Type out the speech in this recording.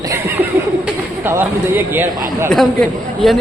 હવે અમે જઈએ ઘેર પાછા. કેમ કે એની.